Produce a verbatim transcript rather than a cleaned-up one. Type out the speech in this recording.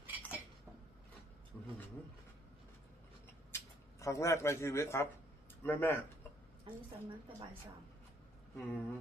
อื้อหือครั้งแรกในชีวิตครับ แม่แม่ อันนี้สั่งมาตั้งแต่บ่ายสาม อืม